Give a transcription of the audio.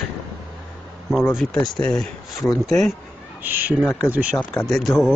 M-au lovit peste frunte și mi-a căzut șapca de două.